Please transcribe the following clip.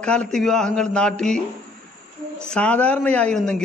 അക്കാലത്ത് വിവാഹങ്ങൾ നാട്ടിൽ സാധാരണയായിരുന്നെങ്കിലും.